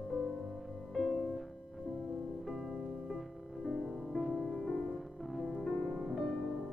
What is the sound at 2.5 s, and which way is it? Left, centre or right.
Music, centre.